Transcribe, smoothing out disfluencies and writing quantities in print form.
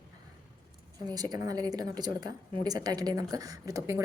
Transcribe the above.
അപ്പോൾ മീശയ്ക്കൊന്ന് നല്ല രീതിയിൽ ഒന്ന് ഒട്ടിച്ച് കൊടുക്കുക. മുടി സെറ്റായിട്ടുണ്ടെങ്കിൽ നമുക്ക് ഒരു തൊപ്പിയും കൂടി.